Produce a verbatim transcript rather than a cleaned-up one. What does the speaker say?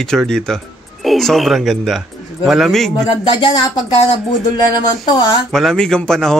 Nature dito. Sobrang ganda. Malamig. Maganda dyan ha, pagka nabudol na naman to ha. Malamig ang panahon.